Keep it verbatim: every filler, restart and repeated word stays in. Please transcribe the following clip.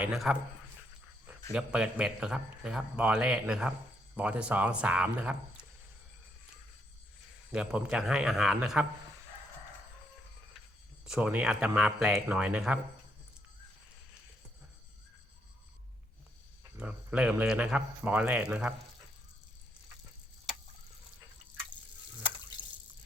นะครับ เดี๋ยวเปิดเบ็ดนะครับนะครับบ่อแรกนะครับบ่อที่สองสามนะครับ เดี๋ยวผมจะให้อาหารนะครับ ช่วงนี้อาจจะมาแปลกหน่อยนะครับ เริ่มเลยนะครับบ่อแรกนะครับ